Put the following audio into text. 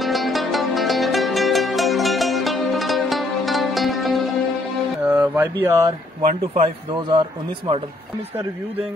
YBR 125 2019 model, हम इसका review देंगे।